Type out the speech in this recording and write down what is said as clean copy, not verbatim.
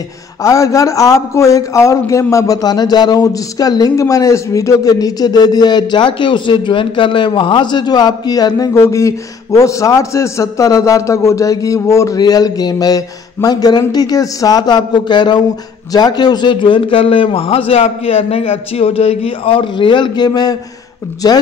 अगर आपको एक और गेम मैं बताने जा रहा हूँ जिसका लिंक मैंने इस वीडियो के नीचे दे दिया है, जाके उसे ज्वाइन कर लें। वहाँ से जो आपकी अर्निंग होगी वो 60 से 70 हज़ार तक हो जाएगी। वो रियल गेम है, मैं गारंटी के साथ आपको कह रहा हूँ, जाके उसे ज्वाइन कर लें, वहाँ से आपकी अर्निंग अच्छी हो जाएगी और रियल गेम है। जय।